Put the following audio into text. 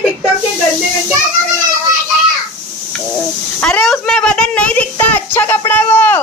TikTok के गंदे गंदे। अरे, उसमें बदन नहीं दिखता, अच्छा कपड़ा है वो।